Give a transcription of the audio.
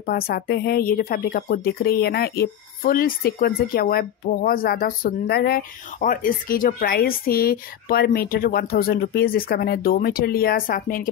पास आते हैं। ये जो फैब्रिक आपको दिख रही है ना, ये फुल सीक्वेंस से किया हुआ है, बहुत ज़्यादा सुंदर है। और इसकी जो प्राइस थी पर मीटर 1000 रुपीज़, जिसका मैंने 2 मीटर लिया। साथ में इनके।